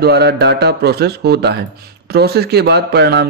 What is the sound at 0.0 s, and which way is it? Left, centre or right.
A man's voice, right.